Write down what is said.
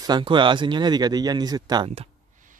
Ancora la segnaletica degli anni 70.